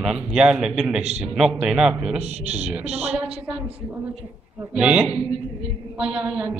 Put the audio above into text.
Yerle birleştiği noktayı ne yapıyoruz? Çiziyoruz. Hocam ayağı çizer misin? Ona çok problem. Neyi? Ayağı yani.